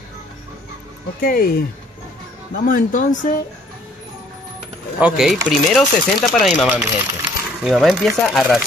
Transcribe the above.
Ok, vamos entonces. Ok, primero 60 para mi mamá, mi gente. Mi mamá empieza a arrasar.